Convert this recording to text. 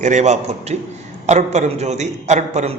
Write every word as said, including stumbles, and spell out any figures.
இறைவா போற்றி. அருட்பெரும் ஜோதி, அருட்பெரும்.